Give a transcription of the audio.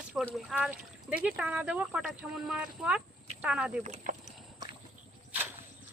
পড়বে। আর দেখি টানা দেবো, কটা খেমন মারার পর টানা দেবো।